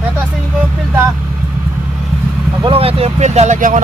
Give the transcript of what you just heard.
Testingin ko yung field ha. Magulong, ito yung field, lalagyan ko.